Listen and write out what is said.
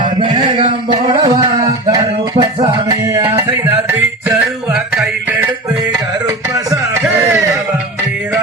வேகம் போல வரான் கருப்பசாமி. செய்தார் பீச்சருவ கையில் எடுத்து கருப்பசாமி.